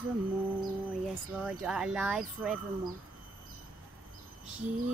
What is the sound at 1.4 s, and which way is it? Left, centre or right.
Speech, centre.